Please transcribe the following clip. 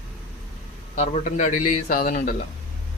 കാർബറേറ്ററിന്റെ അടിയിൽ ഈ സാധനം ഉണ്ടല്ലോ.